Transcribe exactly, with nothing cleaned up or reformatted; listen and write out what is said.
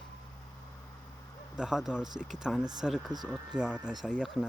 Daha doğrusu iki tane sarı kız otluyor arkadaşlar yakına.